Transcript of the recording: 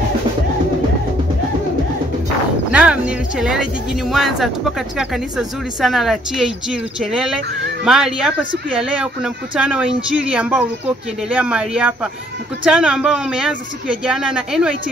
Naam, ni Luchelele jijini Mwanza. Tupo katika kanisa zuri sana la TAG Luchelele. Mahali hapa siku ya leo kuna mkutano wa Injili ambao ulikuwa ukiendelea mahali hapa, mkutano ambao umeanza siku ya jana na NYT.